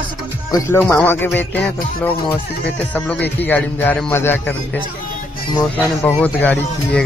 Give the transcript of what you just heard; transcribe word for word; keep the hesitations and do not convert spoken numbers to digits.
कुछ लोग मामा के बेटे हैं, कुछ लोग मौसी के बेटे, सब लोग एक ही गाड़ी में जा रहे हैं, मजा करते। मौसा ने बहुत गाड़ी की है।